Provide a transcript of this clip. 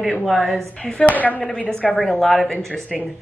It was. I feel like I'm gonna be discovering a lot of interesting